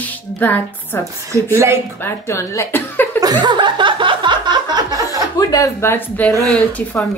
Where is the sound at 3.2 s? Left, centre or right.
Centre.